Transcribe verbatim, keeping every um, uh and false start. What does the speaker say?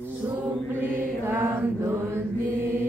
Supplicando il